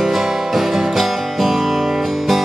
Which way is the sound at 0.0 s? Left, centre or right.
Centre.